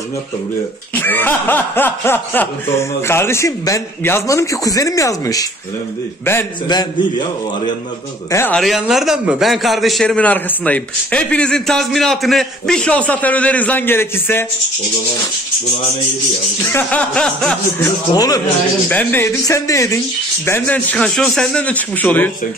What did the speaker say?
Yap da buraya. Sıkıntı olmaz. Kardeşim ben yazmadım ki, kuzenim yazmış. Önemli değil. Değil ya, o arayanlardan zaten. He, arayanlardan mı? Ben kardeşlerimin arkasındayım. Hepinizin tazminatını bir şov satar öderiz lan gerekirse. O zaman bu nane yedi ya. Oğlum ben de yedim, sen de yedin. Benden çıkan şov senden de çıkmış oluyor. Yok, sen.